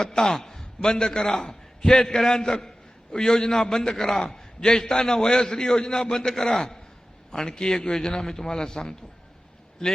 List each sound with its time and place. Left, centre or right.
0.1 s a man's voice: left
0.3 s a sound: centre
0.8 s a man's voice: left
2.3 s a man's voice: left